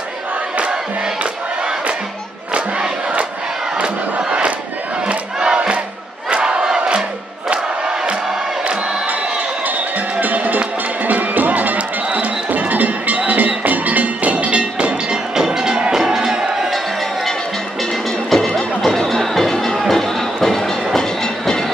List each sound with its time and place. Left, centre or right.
1.2 s crowd: right
4.3 s battle cry: right
5.0 s crowd: right
9.7 s music: right
12.4 s music: right
15.3 s music: centre
18.3 s music: centre
19.9 s train: centre